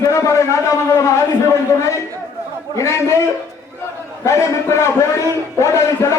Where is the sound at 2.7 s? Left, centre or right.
Left.